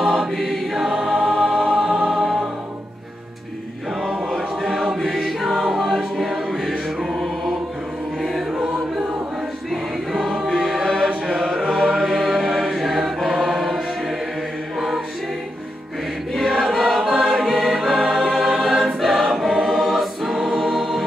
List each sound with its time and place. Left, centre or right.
0.4 s choir: centre
2.0 s music: centre
4.3 s choir: centre
7.0 s music: centre
8.2 s choir: centre
8.5 s choir: centre
10.1 s choir: centre
11.1 s chant: right
11.7 s choir: centre
16.6 s choir: centre